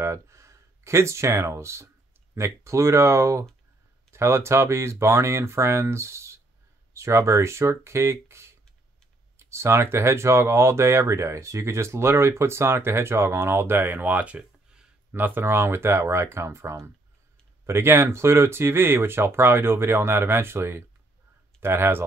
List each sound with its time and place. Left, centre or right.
0.0 s speech: right; by 14.9 s centre
15.1 s speech: right